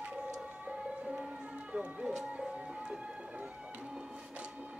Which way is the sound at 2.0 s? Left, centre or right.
Centre.